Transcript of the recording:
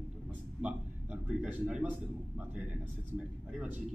っております。繰り返しになりますけども、丁寧な説明、あるいは地域。